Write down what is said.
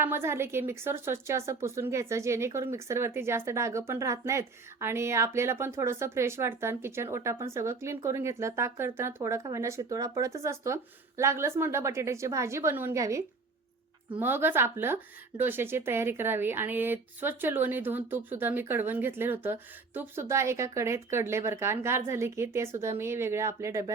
कामं झाले की मिक्सर स्वच्छ असं पुसून घ्यायचं, जेणेकरून मिक्सरवरती जास्त डागं पण राहत नाहीत आणि आपल्याला पण थोडंसं फ्रेश वाटतं. आणि किचन ओटा पण सगळं क्लीन करून घेतलं. ताक करताना थोडा का होईना शितोडा पडतच असतो. लागलंच म्हटलं बटाट्याची भाजी बनवून घ्यावी, मगच आपलं डोश्याची तयारी करावी. आणि स्वच्छ लोणी धुवून तूपसुद्धा मी कडवून घेतलेलं होतं. तूपसुद्धा एका कढईत कडले बरं का, आणि गार झाले की ते सुद्धा मी वेगळ्या आपल्या डब्यात.